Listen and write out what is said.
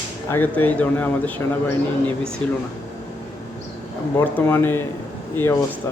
আগে তো এই ধরনের আমাদের সেনাবাহিনী, নেভি ছিল না, বর্তমানে এই অবস্থা।